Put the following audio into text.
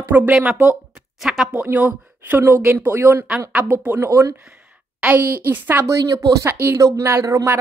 Problema po, saka po nyo sunugin po yun. Ang abo po noon ay isaboy nyo po sa ilog na.